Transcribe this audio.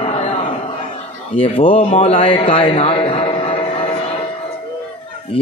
ये वो मौलाए कायनात है।